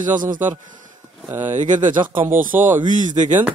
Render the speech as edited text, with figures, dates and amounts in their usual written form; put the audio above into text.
Жазыңыздар. Эгерде жаккан болсо, үй издеген.